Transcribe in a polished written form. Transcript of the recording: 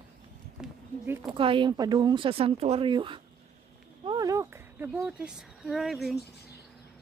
Hindi ko kayang padung sa sanktuaryo. Oh, look, the boat is arriving.